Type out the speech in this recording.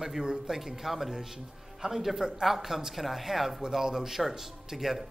Of you were thinking combinations. How many different outcomes can I have with all those shirts together?